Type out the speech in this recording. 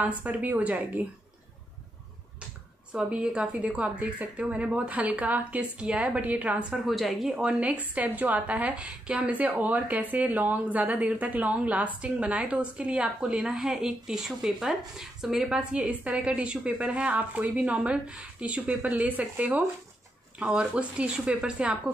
Transfer भी हो जाएगी। सो अभी ये काफ़ी देखो आप देख सकते हो मैंने बहुत हल्का किस किया है, बट ये ट्रांसफ़र हो जाएगी। और नेक्स्ट स्टेप जो आता है कि हम इसे और कैसे लॉन्ग, ज़्यादा देर तक लॉन्ग लास्टिंग बनाएं, तो उसके लिए आपको लेना है एक टिश्यू पेपर। सो मेरे पास ये इस तरह का टिश्यू पेपर है, आप कोई भी normal tissue paper ले सकते हो। और उस टिश्यू पेपर से आपको